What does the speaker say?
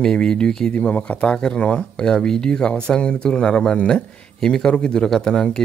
මේ වීඩියෝ එකේදී මම කතා කරනවා. ඔයා වීඩියෝ එක අවසන් වෙනතුරු නරඹන්න. හිමිකරුගේ දුරකථන අංකය.